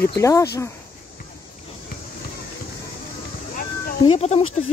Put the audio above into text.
Пляжа. Ну, я потому что